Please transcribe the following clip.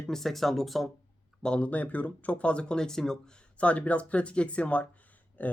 70, 80, 90 bandında yapıyorum. Çok fazla konu eksiğim yok. Sadece biraz pratik eksiğim var.